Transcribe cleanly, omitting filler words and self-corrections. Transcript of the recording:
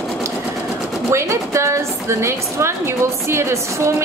When it does the next one, you will see it is forming.